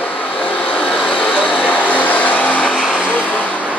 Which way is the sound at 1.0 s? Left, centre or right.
Left.